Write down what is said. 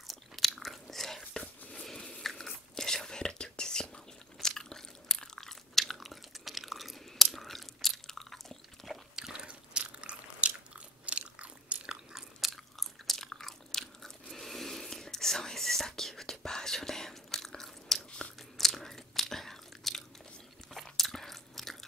Certo. Deixa eu ver aqui o de cima. São esses aqui, o de baixo, né?